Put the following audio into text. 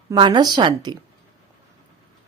मानस शांती.